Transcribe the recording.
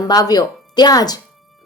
લંબાવ્યો ત્યાં જ.